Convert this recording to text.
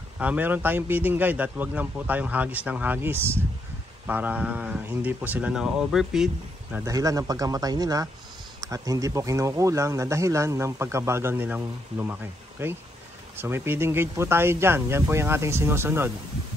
Meron tayong feeding guide at wag lang po tayong hagis ng hagis para hindi po sila na overfeed na dahilan ng pagkamatay nila at hindi po kinukulang na dahilan ng pagkabagal nilang lumaki. Okay? So may feeding guide po tayo dyan. Yan po yung ating sinusunod.